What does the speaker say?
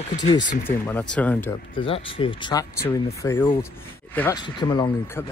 I could hear something when I turned up. There's actually a tractor in the field. They've actually come along and cut